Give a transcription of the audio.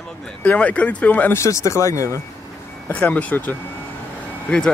Ja, maar ik kan niet filmen en een shirtje tegelijk nemen. Een gember shirtje. 3, 2,